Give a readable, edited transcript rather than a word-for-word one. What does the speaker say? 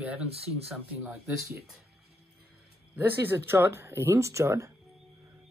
You haven't seen something like this yet. This is a chod, a hinge chod.